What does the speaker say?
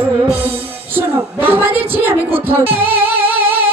শোনো, তোমাদের ছেড়ে আমি কোথাও।